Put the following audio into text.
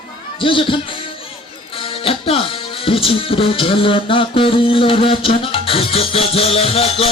যে যেখানে একটা বিচিত্র ঝলনা করিল রচনা। বিচিত্র ঝলনা।